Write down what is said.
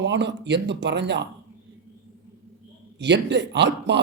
എന്ന് പറഞ്ഞ എന്റെ ആത്മാ.